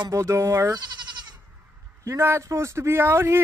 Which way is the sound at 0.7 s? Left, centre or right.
Right.